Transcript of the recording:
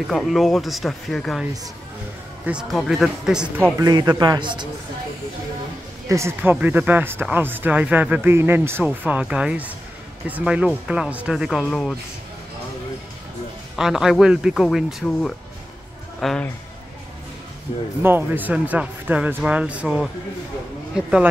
Got loads of stuff here, guys. This is probably the best. This is probably the best Asda I've ever been in so far, guys. This is my local Asda. They got loads. And I will be going to Morrison's after as well, so hit the like.